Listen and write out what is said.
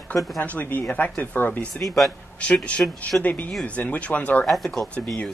Could potentially be effective for obesity, but should they be used, and which ones are ethical to be used?